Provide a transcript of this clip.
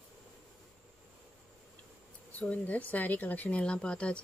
So இந்த sari collection எல்லாம் பார்த்தாச்சு.